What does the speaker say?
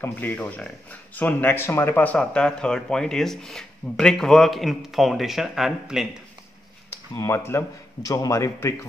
Complete हो जाए। So next हमारे पास आता है third point is brick work in foundation and plinth. मतलब जो हमारी ब्रिक